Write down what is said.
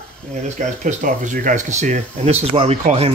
Yeah, this guy's pissed off, as you guys can see. And this is why we call him